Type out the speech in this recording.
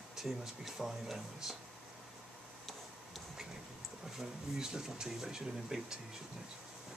T must be 5 hours. Okay, I've used little t, but it should have been big T, shouldn't it?